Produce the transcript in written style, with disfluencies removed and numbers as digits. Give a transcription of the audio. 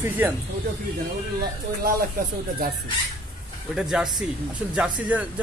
Friesian. ওটা Friesian, ওই লাল একটা আছে, ওটা জার্সি। ওটা জার্সি। আসলে জার্সি।